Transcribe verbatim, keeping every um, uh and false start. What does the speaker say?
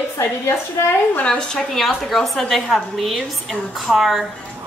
Excited yesterday when I was checking out, the girl said they have leaves in the car.